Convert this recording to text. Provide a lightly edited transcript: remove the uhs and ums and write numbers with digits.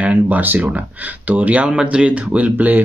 and Barcelona. তো Real Madrid will play